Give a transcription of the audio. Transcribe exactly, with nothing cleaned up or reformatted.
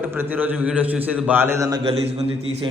ప్రతిరోజు వీడియోస్ చూసేది బాగాలేదన్న, గలీజ్గుంది, తీసే.